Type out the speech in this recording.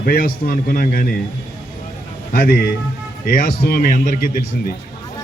అభయహస్తం అనుకున్నాం, కానీ అది ఏ హస్తమో మీ అందరికీ తెలిసింది.